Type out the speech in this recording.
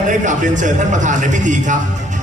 ได้กราบเรียนเชิญท่านประธานในพิธีครับ